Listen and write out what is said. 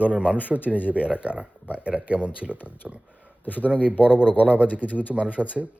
দলের মানুষও চিনে যাবে এরা কারা বা এরা কেমন ছিল তার জন্য। তো সুতরাং এই বড় বড় গলাবাজি কিছু কিছু মানুষ আছে।